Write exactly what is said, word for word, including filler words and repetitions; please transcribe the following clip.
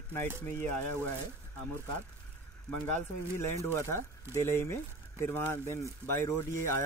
Night में ये आया हुआ है अमूर कार्प। बंगाल से भी लैंड हुआ था दिल्ली में, फिर वहाँ then by road ये आया।